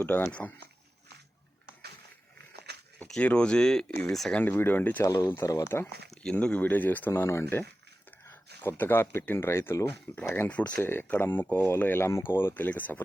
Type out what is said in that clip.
Dragon farm. ఒకే రోజే ఇది second video అండి. చాలా రోజుల తర్వాత ఎందుకు వీడియో చేస్తున్నాను అంటే, కొత్తగా పెట్టిన రైతులు డ్రాగన్ ఫ్రూట్స్ ఎక్కడ అమ్ముకోవాలో ఎలా అమ్ముకోవాలో తెలియక సఫర్.